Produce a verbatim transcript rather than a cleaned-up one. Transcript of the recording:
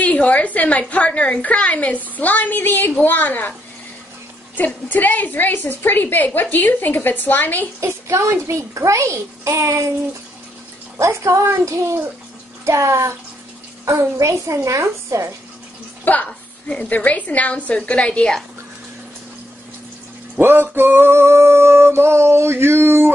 Seahorse, and my partner in crime is Slimey the Iguana. T- today's race is pretty big. What do you think of it, Slimey? It's going to be great. And let's go on to the um, race announcer. Buff. The race announcer, good idea. Welcome all you